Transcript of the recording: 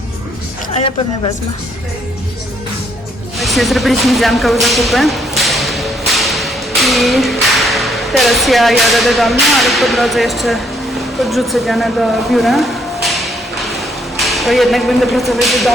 A ja pewnie wezmę. Właśnie zrobiliśmy z Janką zakupy. I teraz ja jadę do domu, ale po drodze jeszcze podrzucę Dianę do biura. Bo jednak będę pracować w domu.